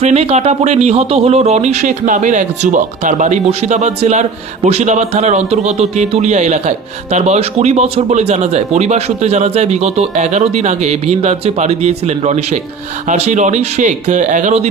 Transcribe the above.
ট্রেনে কাটা পড়ে নিহত হল রনি শেখ নামের এক যুবক। তার বাড়ি মুর্শিদাবাদ জেলার মুর্শিদাবাদ থানার অন্তর্গত তেঁতুলিয়া এলাকায়। তার বয়স 20 বছর বলে জানা যায়। পরিবার সূত্রে জানা যায়, বিগত 11 দিন আগে ভিন রাজ্যে পাড়ি দিয়েছিলেন রনি শেখ। আর সেই রনি শেখ 11 দিন।